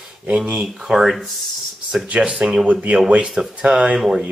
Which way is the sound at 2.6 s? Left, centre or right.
Right.